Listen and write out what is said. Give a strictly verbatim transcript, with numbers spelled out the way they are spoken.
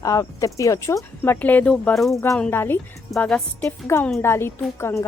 తెప్పియొచ్చు. But లేదు, బరువుగా ఉండాలి, బాగా స్టిఫ్గా ఉండాలి, తూకంగా.